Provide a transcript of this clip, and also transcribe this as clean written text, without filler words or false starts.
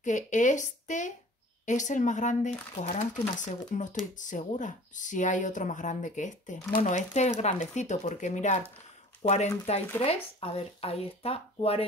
Que este es el más grande. Pues ahora no estoy segura si hay otro más grande que este. Bueno, este es grandecito porque mirad, 43, a ver, ahí está,